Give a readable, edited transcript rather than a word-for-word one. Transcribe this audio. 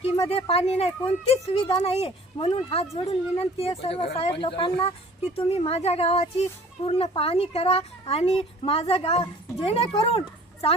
मध्ये पाणी नाही, कोणतीच सुविधा नाही आहे. म्हणून हात जोडून विनंती आहे सर्व साहेब लोकांना की तुम्ही माझ्या गावाची पूर्ण पाहणी करा आणि माझं गाव जेणेकरून.